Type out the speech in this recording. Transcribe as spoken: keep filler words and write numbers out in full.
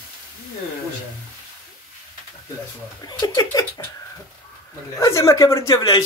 وجه. العشوائي. زعما كبر انت في.